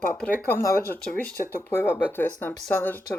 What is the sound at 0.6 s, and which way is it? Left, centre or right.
A woman's voice, left.